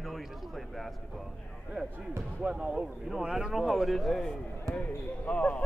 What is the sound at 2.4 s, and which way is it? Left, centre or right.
Speech, right.